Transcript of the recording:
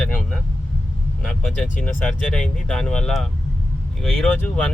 ఉన్నా. నాకు కొంచెం చిన్న సర్జరీ అయింది, దానివల్ల ఇక ఈరోజు 1.